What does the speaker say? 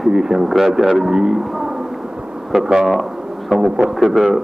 श्री शंकराचार्य जी तथा समुपस्थित।